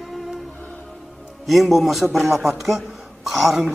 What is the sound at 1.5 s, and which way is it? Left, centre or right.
A man's voice, centre.